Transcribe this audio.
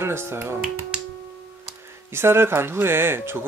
했어요. 이사를 간 후에 조금